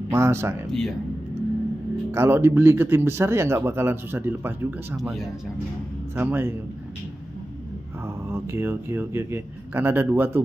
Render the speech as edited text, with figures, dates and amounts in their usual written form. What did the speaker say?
Masa ya? Iya. Kalau dibeli ke tim besar ya nggak bakalan susah dilepas juga sama. Iya, sama. Sama ya. Oke. Kan ada dua tuh.